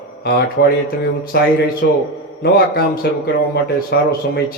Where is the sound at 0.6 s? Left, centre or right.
Left.